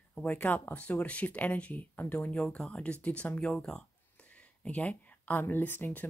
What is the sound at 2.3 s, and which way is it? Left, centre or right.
Speech, centre.